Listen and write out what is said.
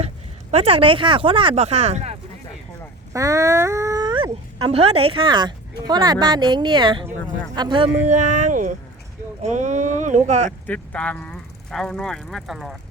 มาจากไหนค่ะ โคราชบอกค่ะ ป้าดอำเภอไหนค่ะ โคราชบ้านเองเนี่ยอำเภอเมือง หนูก็ ติดตามสาวน้อยมาตลอด